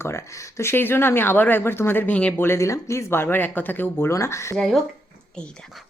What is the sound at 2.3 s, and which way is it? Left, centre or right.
Speech, left.